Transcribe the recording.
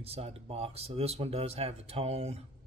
Inside the box. So this one does have a tone.